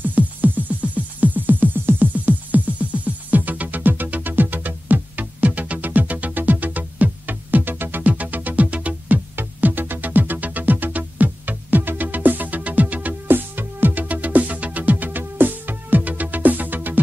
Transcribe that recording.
(no speech)